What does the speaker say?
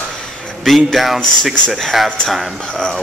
Being down 6 at halftime,